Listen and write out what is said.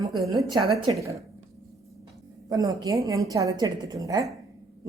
നമുക്കിതൊന്ന് ചതച്ചെടുക്കണം. അപ്പം നോക്കിയേ, ഞാൻ ചതച്ചെടുത്തിട്ടുണ്ട്.